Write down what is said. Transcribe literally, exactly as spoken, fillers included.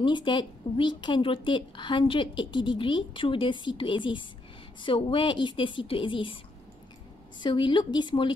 Means that we can rotate one hundred eighty degree through the C two axis. So where is the C two axis? So we look this molecule.